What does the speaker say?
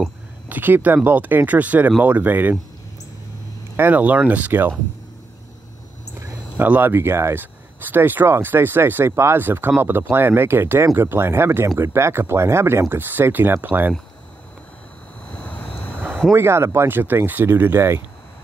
To keep them both interested and motivated and to learn the skill. I love you guys. Stay strong, stay safe, stay positive, come up with a plan, make it a damn good plan, have a damn good backup plan, have a damn good safety net plan. We got a bunch of things to do today.